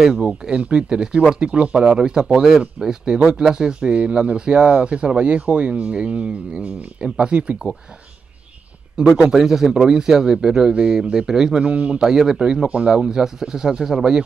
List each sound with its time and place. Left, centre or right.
0.2 s speech: centre
9.0 s speech: centre
9.3 s speech: centre
11.6 s speech: right
12.0 s speech: centre
12.4 s speech: right